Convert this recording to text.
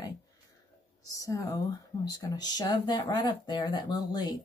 So I'm just going to shove that right up there, that little leaf.